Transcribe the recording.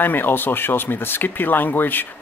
It also shows me the Skippy language.